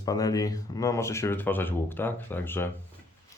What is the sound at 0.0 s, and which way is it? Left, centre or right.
Speech, centre.